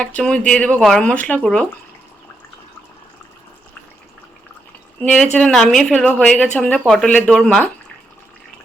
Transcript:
1 চামচ দিয়ে দেবো গরম মশলা গুঁড়ো। নেড়ে চেড়ে নামিয়ে ফেলবো। হয়ে গেছে আমাদের পটলের দোরমা।